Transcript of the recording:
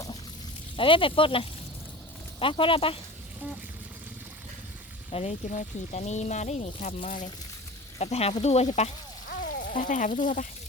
ไปเว้ย ไปปลดนะ ไป พอแล้วไป ไปเลย จักหน่อยผีตานีมาได้นี่ ค่ำมาเลย ไปหาประตูไว้ใช่ปะ ไปหาประตูไป